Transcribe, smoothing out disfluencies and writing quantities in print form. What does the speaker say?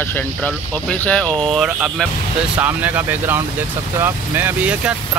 Central office है। और अब मैं सामने का बैकग्राउंड देख सकते हो आप। मैं अभी ये क्या।